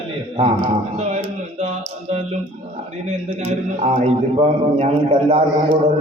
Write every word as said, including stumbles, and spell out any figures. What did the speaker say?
ആ ആ. എന്തായിരുന്നു, എന്താ എന്തായാലും അടിയനെ എന്തിനായിരുന്നു? ആ, ഇതിപ്പം ഞങ്ങൾക്ക് എല്ലാവർക്കും കൂടെ.